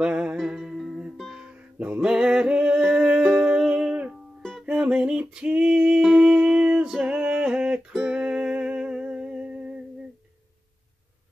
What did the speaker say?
No matter how many tears I cry.